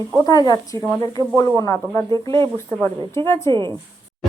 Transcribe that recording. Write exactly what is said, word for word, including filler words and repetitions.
কোথায় যাচ্ছি তোমাদেরকে বলবো না, তোমরা দেখলেই বুঝতে পারবে, ঠিক আছে?